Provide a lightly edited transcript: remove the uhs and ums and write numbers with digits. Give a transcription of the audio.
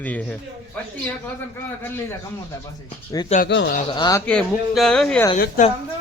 છે. 25 એક લગ્ન કવર કરી લીધા કમોતા પછી. એ તો કહું, આ કે મુકતા નથી આ જતા.